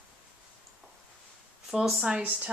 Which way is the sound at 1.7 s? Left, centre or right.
Centre.